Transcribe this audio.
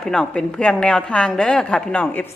พี่น้องเป็นเพียงแนวทางเด้อค่ะพี่น้อง